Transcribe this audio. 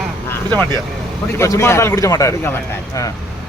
குடிச்ச மாட்டியா? இப்ப சும்மா இருந்தாலும் குடிக்க மாட்டாரு. குடிக்க மாட்டார். ஆ.